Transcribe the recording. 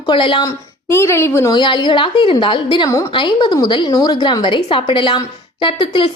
கொள்ளலாம். நீரிழிவு நோயாளிகளாக இருந்தால் தினமும் 50 முதல் 100 கிராம் வரை சாப்பிடலாம். ரத்தத்தில்